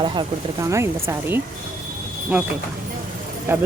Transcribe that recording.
அழகாக கொடுத்துருக்காங்க இந்த சாரீ. ஓகேக்கா. டபுள்.